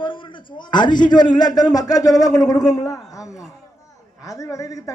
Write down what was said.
அரிசி சோறு இல்லாட்டாலும் மக்காச்சோளம் தான் கொண்டு கொடுக்கணும்ல. ஆமா, அது விளையுதுக்கு.